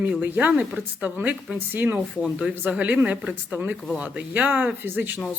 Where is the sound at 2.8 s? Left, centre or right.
Right.